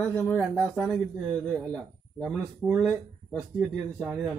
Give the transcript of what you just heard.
നമ്മൾ രണ്ടാം സ്ഥാനം കിട്ടിയത് അല്ല, നമ്മൾ സ്പൂണിൽ ഫസ്റ്റ് കിട്ടിയത് ഷാനിദാണ്.